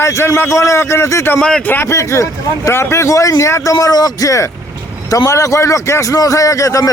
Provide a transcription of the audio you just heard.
Licence માંગવાનો હક નથી તમારે. ટ્રાફિક હોય ત્યાં તમારો હક છે. તમારે કોઈનો કેસ ન થાય કે તમે.